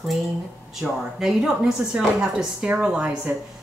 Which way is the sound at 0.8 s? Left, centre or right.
Centre.